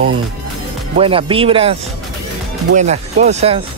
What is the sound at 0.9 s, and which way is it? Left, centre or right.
Speech, centre.